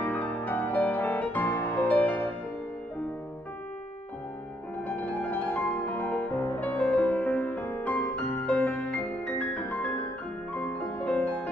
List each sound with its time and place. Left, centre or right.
0.0 s music: left
4.8 s music: left
6.3 s music: left
6.6 s music: left
7.1 s music: left